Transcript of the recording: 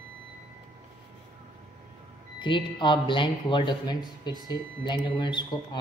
Create a blank Word documents, फिर से blank documents को।